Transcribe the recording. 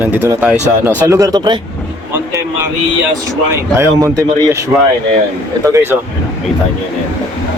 Nandito na tayo sa ano, sa lugar to, pre? Monte Maria Shrine. Ayun, Monte Maria Shrine. Ayan. Ito guys, oh. Kita niyo yan. Ayan.